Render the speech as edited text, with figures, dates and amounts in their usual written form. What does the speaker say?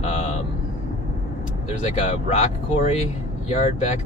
There's like a rock quarry yard back